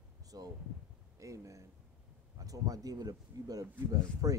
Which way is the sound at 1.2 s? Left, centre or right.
Right.